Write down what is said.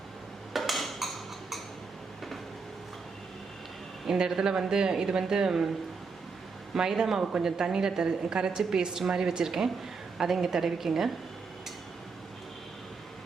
இந்த இடத்துல வந்து இது வந்து மைதா மாவு கொஞ்சம் தண்ணியில் கரைச்சி பேஸ்ட் மாதிரி வச்சுருக்கேன். அதை இங்கே தடவிக்கங்க.